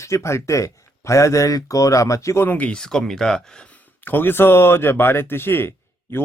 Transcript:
수집할 때 봐야 될 걸 아마 찍어 놓은 게 있을 겁니다. 거기서 이제 말했듯이 요